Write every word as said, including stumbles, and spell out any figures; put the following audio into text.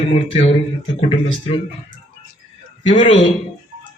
ಮೂರ್ತಿ ಅವರು ಮತ್ತು ಕುಟುಂಬಸ್ಥರು ಇವರು.